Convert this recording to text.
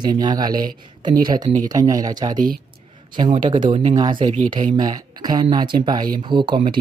စဉ်များကလည်း တနေ့ထက်တနေ့ တိုက်မြိုက်လာကြသည်။ ရန်ကုန်တက္ကသိုလ် 250 ပြည့်ထိမ်းမှတ်အခမ်းအနားကျင်းပရေးဗဟိုကော်မတီ။